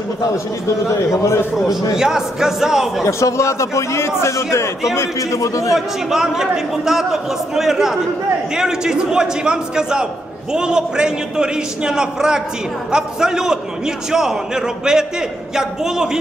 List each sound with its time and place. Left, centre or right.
0.8 s a man's voice: left
1.7 s a man's voice: centre
3.1 s a man's voice: left
5.8 s a man's voice: centre